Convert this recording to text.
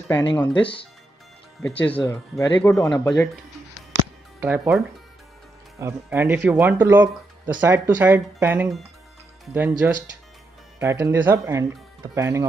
Panning on this, which is very good on a budget tripod. And if you want to lock the side to side panning, then just tighten this up and the panning.